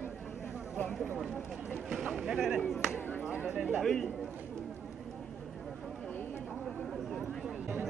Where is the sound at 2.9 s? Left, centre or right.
Left.